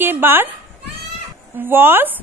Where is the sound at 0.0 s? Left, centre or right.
Right.